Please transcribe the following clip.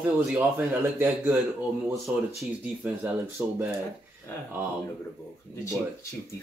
If it was the offense that looked that good, or more so the Chiefs defense that looked so bad. A little bit of both. The Chiefs.